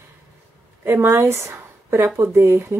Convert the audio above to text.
É mais para poder